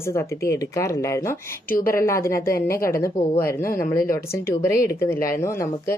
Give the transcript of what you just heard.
സത്യത്തിൽ എടുക്കാറില്ലായിരുന്നു. ട്യൂബറെല്ലാം അതിനകത്ത് തന്നെ കിടന്ന് പോവുമായിരുന്നു. നമ്മൾ ലോട്ടസിന് ട്യൂബറേ എടുക്കുന്നില്ലായിരുന്നു. നമുക്ക്.